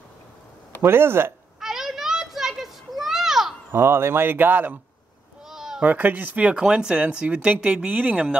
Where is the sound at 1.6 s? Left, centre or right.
Centre.